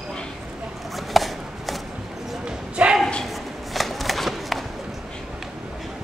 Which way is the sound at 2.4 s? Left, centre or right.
Right.